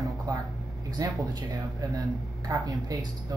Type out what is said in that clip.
O'Clock example that you have, and then copy and paste.